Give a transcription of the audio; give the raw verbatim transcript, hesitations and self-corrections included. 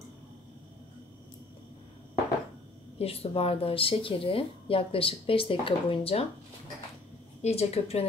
Bir su bardağı şekeri yaklaşık beş dakika boyunca iyice köpürene